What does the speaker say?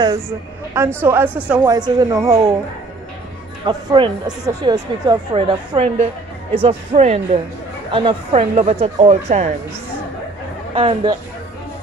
And so as Sister White says, you know how a friend, Sister Sheila speaks to a friend is a friend, and a friend loveth at all times. And